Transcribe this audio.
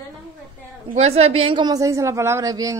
Hueso es bien, ¿cómo se dice la palabra? Es bien.